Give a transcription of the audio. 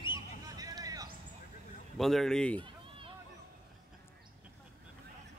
Vanderlei.